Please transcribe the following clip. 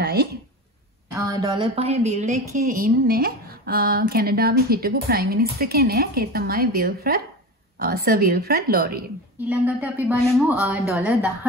Dollar 5 bill එකේ ඉන්නේ කැනඩාවේ හිටපු ප්‍රයිම් මිනිස්ටර් කෙනෙක්. ඒ තමයි සර් විල්ෆ්‍රඩ් ලොරියර්. ඊළඟට අපි බලමු ඩොලර් 10.